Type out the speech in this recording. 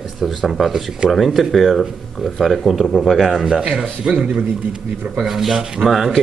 È stato stampato sicuramente per fare contropropaganda. Era sicuramente un libro di propaganda, ma anche